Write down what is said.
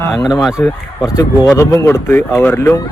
അങ്ങനെ മാഷ് കുറച്ച് ഗോതമ്പും കൊടുത്ത് അവരിലും.